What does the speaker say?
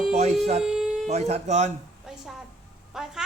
ปล่อยสัตว์ปล่อยสัตว์ก่อน ปล่อยสัตว์ปล่อยค่ะ